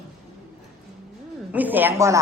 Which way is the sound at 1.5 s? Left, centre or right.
Centre.